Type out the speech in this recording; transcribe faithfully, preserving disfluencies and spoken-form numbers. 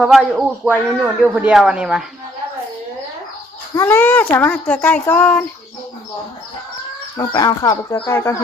ราะว่าอยู่อู้กลัวอยู่อยู่อยู่ผู้เดียวอันนี้มา มาเลยฉันมาเกลือไก่ก่อน ลงไปเอาข้าวไปเกลือไก่ก่อน.